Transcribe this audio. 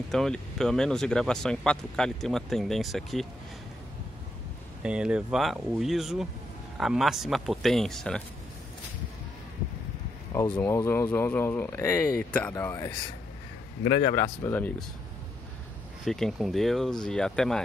Então, ele, pelo menos em gravação em 4K, ele tem uma tendência aqui em elevar o ISO à máxima potência, né? Olha o zoom, olha o zoom, olha o zoom, olha o zoom, olha o zoom. Eita, nós! Um grande abraço, meus amigos. Fiquem com Deus e até mais.